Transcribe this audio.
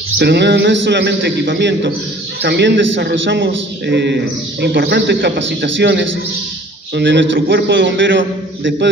Pero no es solamente equipamiento, también desarrollamos importantes capacitaciones donde nuestro cuerpo de bomberos, después